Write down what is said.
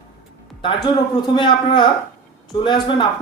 তার জন্য প্রথমে আপনারা চলে আসবেন।